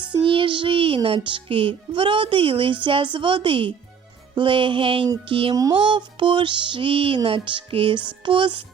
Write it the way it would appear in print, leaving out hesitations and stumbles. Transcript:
Сніжиночки вродилися з води, легенькі, мов пушиночки, спустилися.